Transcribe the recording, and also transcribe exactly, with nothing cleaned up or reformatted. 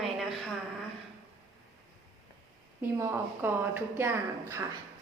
นะคะ มีมอกทุกอย่างค่ะ